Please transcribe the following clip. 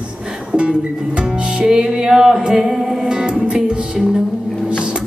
Maybe shave your head and pierce your nose.